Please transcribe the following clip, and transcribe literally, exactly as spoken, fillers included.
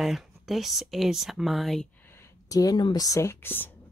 This is my day number six.